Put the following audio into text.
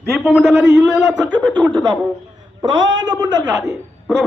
దీపం ఉండగానే ఇల్లు ఎలా చక్క పెట్టుకుంటున్నాము? ప్రాణముండగానే ప్రభు.